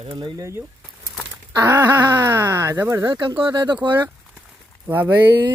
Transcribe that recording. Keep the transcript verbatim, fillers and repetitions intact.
લઈ લેજો. હા હા, જબરજસ્ત કંકો થાય તો ખોરો. વાહ ભાઈ.